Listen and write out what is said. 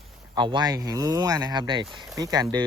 เอาไว้ให้งัวนะครับ ได้มีการเดิ